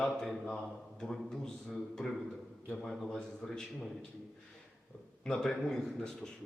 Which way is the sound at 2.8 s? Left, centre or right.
Centre.